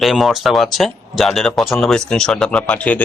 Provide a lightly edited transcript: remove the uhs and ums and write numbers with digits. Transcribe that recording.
এই হোয়াটসঅ্যাপ আছে, যার যেটা পছন্দ হবে স্ক্রিনশট আপনার পাঠিয়ে।